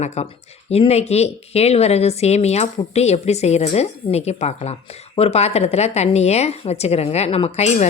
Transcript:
வணக்கம். இன்றைக்கி கேழ்வரகு சேமியா புட்டு எப்படி செய்கிறது இன்றைக்கி பார்க்கலாம். ஒரு பாத்திரத்தில் தண்ணியை வச்சுக்கிறேங்க. நம்ம கை.